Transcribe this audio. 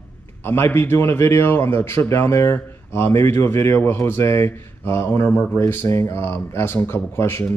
I might be doing a video on the trip down there. Maybe do a video with Jose, owner of MercRacing, ask him a couple questions.